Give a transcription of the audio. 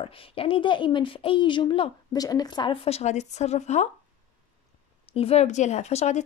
يعني دائما في اي جملة باش انك تعرف فاش غادي تصرفها، ال verb ديالها فاش غادي.